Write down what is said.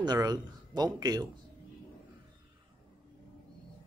Ngự 4 triệu.